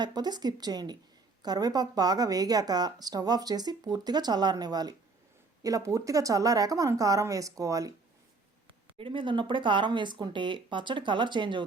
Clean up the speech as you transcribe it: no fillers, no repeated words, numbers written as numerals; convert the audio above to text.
లేకపోతే స్కిప్ చేయండి. కరివేపాకు బాగా వేగాక స్టవ్ ఆఫ్ చేసి పూర్తిగా చల్లారనివ్వాలి. ఇలా పూర్తిగా చల్లారాక మనం కారం వేసుకోవాలి. వేడి మీద ఉన్నప్పుడే కారం వేసుకుంటే పచ్చడి కలర్ చేంజ్ అవుతుంది.